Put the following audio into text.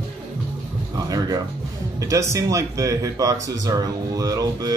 Oh, there we go. It does seem like the hitboxes are a little bit